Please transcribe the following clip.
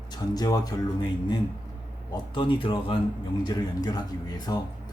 전제와 결론에 있는 어떤이 들어간 명제를 연결하기 위해서.